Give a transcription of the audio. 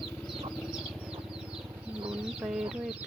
ลุ้นไปด้วย